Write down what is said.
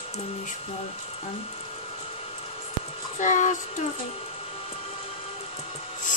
Nehme ich mal an. Story.